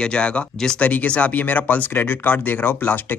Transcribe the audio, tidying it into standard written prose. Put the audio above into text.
जाएगा। जिस तरीके से आप ये मेरा pulse credit card देख रहे हो प्लास्टिक।